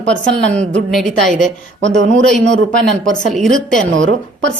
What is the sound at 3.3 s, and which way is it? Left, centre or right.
Speech, centre.